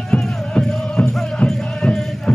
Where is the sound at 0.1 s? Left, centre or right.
Centre.